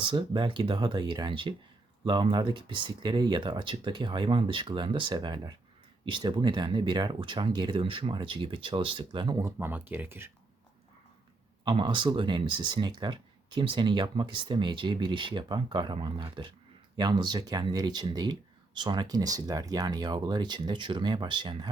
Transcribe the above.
Belki daha da iğrenci, lağımlardaki pislikleri ya da açıktaki hayvan dışkılarını da severler. İşte bu nedenle birer uçan geri dönüşüm aracı gibi çalıştıklarını unutmamak gerekir. Ama asıl önemlisi sinekler, kimsenin yapmak istemeyeceği bir işi yapan kahramanlardır. Yalnızca kendileri için değil, sonraki nesiller yani yavrular için de çürümeye başlayan her